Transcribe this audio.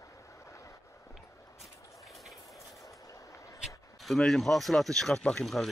Ömerciğim hasılatı çıkart bakayım kardeşim.